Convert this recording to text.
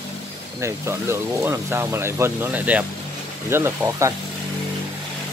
Cái này chọn lựa gỗ làm sao mà lại vân nó lại đẹp rất là khó khăn.